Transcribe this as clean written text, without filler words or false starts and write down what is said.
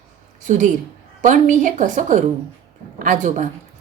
सुधीर, पण मी हे कसं करू? आजोबा.